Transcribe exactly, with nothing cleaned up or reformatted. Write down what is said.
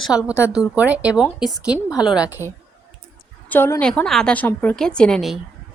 স্বল্পতা দূর করে এবং স্কিন ভালো রাখে। চলুন এখন আদা সম্পর্কে জেনে নেই।